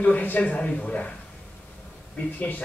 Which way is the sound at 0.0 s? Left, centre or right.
Left.